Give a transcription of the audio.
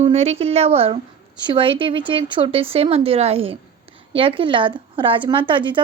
शिवनेरी किल्ल्यावर शिवाई देवीचे एक छोटेसे मंदिर आहे. या किल्ल्यात राजमाता.